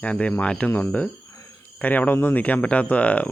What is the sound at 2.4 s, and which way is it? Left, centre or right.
Speech, left.